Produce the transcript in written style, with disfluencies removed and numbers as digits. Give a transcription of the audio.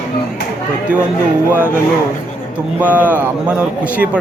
ಪ್ರತಿಯೊಂದು ಹೂವಾಗಲು ತುಂಬ ಅಮ್ಮನವ್ರು ಖುಷಿ.